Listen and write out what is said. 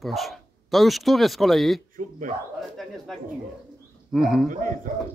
Proszę. To już który z kolei? Siódmy. Ale ten jest na gumie. Mhm. To nie jest.